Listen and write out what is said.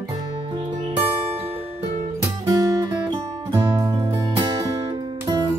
(no speech)